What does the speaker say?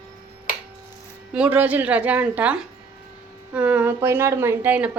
3 రోజులు రజా అంట. పోయినాడు మా ఇంటి ఆయన.